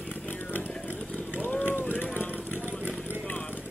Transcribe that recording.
Here.